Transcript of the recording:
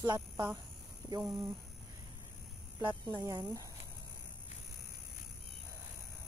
Flat pa yung plot na yan.